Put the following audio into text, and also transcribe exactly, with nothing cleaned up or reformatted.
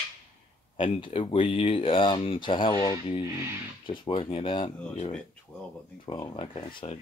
And were you, um, so how old were you, just working it out? You were I was about twelve, I think. twelve, okay, so.